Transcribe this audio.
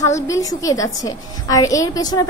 খাল বিল শুকিয়ে যাচ্ছে। আর এর পেছনে।